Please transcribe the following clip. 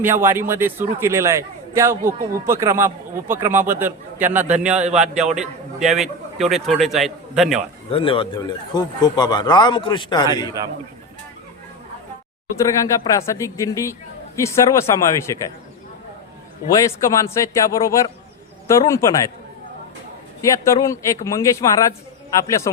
ह्या वारीमध्ये सुरू केलेला आहे. त्या उपक्रमाबद्दल त्यांना धन्यवाद द्यावेत तेवढे थोडेच आहेत. धन्यवाद. धन्यवाद, धन्यवाद. खूप खूप आभार. रामकृष्ण हरी. हरी रामकृष्ण. रुद्रगंगा प्रासादिक दिंडी ही सर्वसमावेशक आहे. वयस्क माणसं आहेत, त्याबरोबर तरुण पण आहेत. त्या तरुण एक मंगेश महाराज आपल्या.